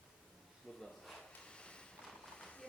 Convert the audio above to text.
Будь ласка.